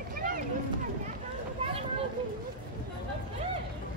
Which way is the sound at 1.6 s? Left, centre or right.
Centre.